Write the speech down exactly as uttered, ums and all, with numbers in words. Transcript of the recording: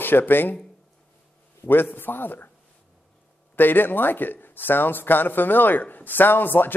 Fellowshipping with the Father. They didn't like it. Sounds kind of familiar. Sounds like